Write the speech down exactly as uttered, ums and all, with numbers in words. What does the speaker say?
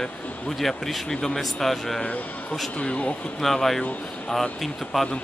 Ľudia prišli do mesta, že koštujú, ochutnávajú a týmto pádom.